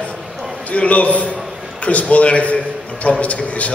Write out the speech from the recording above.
Do you love Chris more than anything and promise to commit yourself?